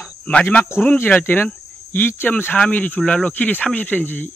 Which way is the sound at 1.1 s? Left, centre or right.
Left.